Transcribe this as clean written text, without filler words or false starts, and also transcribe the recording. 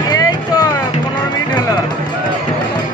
এই তো 15 মিনিট হলো।